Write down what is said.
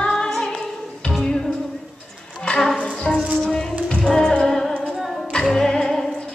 You have to interpret.